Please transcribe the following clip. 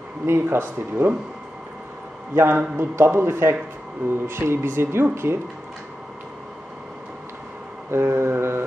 Neyi kastediyorum? Yani bu double effect şeyi bize diyor ki